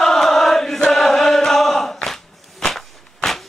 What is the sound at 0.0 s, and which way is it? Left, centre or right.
Chant, centre.